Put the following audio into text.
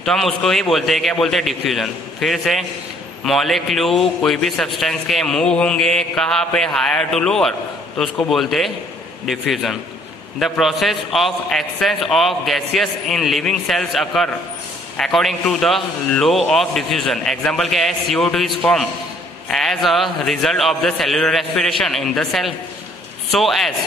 तो हम उसको ही बोलते हैं, क्या बोलते हैं? डिफ्यूजन। फिर से मॉलिक्यूल कोई भी सब्सटेंस के मूव होंगे कहाँ पे? Higher to lower, तो उसको बोलते हैं diffusion. The process of exchange of gaseous in living cells occur according to the law of diffusion. Example क्या है? CO2 is form as a result of the cellular respiration in the cell. So as